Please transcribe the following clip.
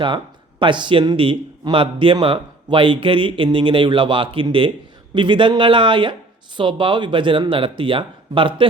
പശ്യന്തി, മധ്യമ, വൈഖരി എന്നിങ്ങനെയുള്ള വാക്കിന്റെ വിവിധങ്ങളായ സ്വഭാവ വിഭജനം നടത്തിയ.